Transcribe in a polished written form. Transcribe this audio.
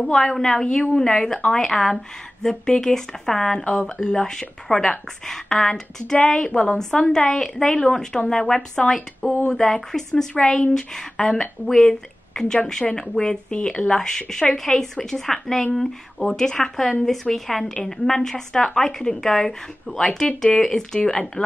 While now, you will know that I am the biggest fan of Lush products, and today, well, on Sunday, they launched on their website all their Christmas range with conjunction with the Lush Showcase, which is happening or did happen this weekend in Manchester. I couldn't go, but what I did do is do an